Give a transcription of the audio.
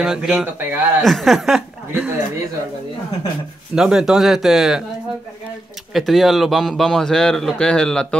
Un grito pegara, grito de aviso, algo así. No, hombre, entonces este día vamos a hacer lo que es el atole.